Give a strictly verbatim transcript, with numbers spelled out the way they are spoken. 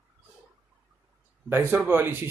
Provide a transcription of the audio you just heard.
ढाई सौ रुपये वाली शीशी।